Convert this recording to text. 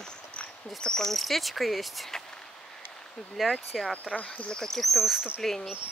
Здесь такое местечко есть для театра, для каких-то выступлений.